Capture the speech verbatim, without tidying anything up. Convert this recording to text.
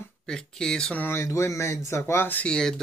Perché sono le due e mezza quasi e